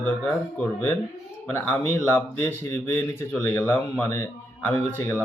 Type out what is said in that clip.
দরকার করবেন। মানে আমি লাফ দিয়ে সিঁড়ি বেয়ে নিচে চলে গেলাম, মানে আমি বেঁচে গেলাম।